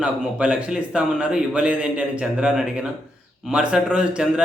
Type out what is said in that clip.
నాకు 30 లక్షలు ఇస్తామన్నారు, ఇవ్వలేదేంటి అని చంద్రాని అడిగిన మరుసటి రోజు చంద్ర.